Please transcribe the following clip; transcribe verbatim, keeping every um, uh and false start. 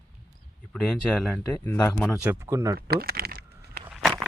ఇప్పుడు ఏం చేయాలంటే, ఇందాక మనం చెప్పుకున్నట్టు.